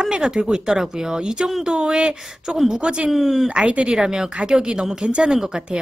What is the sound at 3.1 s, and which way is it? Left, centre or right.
Speech, centre.